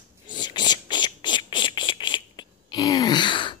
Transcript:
Yeah.